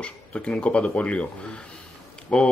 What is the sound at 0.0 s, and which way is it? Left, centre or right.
Speech, centre.